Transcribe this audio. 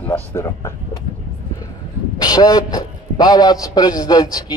Rok. Przed Pałac Prezydencki.